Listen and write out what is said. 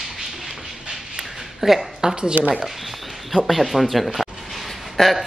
Okay, off to the gym I go. Hope my headphones are in the car.